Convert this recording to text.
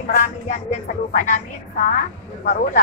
Marami yan dyan sa lupa namin sa Parola.